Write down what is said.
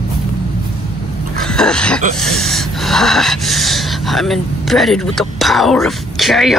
I'm embedded with the power of chaos.